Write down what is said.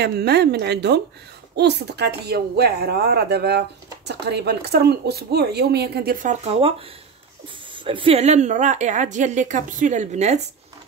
ما من عندهم وصدقات ليا واعرة. راه دابا تقريبا أكثر من أسبوع يوميا كندير فيها القهوة، فعلا رائعة ديال les capsules البنات.